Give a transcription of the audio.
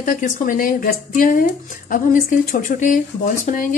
तक इसको मैंने रेस्ट दिया है। अब हम इसके छोटे छोटे बॉल्स बनाएंगे।